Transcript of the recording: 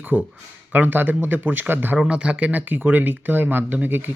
কারণ তাদের মধ্যে পরিষ্কার ধারণা থাকে না কী করে লিখতে হয়, মাধ্যমিকে কী।